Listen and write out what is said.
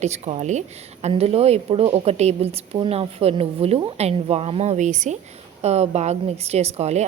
పట్టించుకోవాలి. అందులో ఇప్పుడు 1 table spoon of నువ్వులు అండ్ వామ వేసి బాగా మిక్స్ చేసుకోవాలి.